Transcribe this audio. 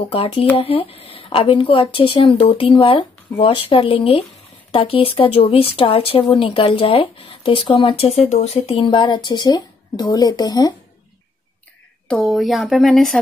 काट लिया है। अब इनको अच्छे से हम 2-3 बार वॉश कर लेंगे ताकि इसका जो भी स्टार्च है वो निकल जाए। तो इसको हम अच्छे से 2 से 3 बार अच्छे से धो लेते हैं। तो यहाँ पे मैंने सब।